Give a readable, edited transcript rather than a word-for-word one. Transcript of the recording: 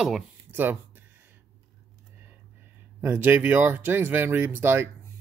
Another one. So, JVR, James Van Riemsdyk.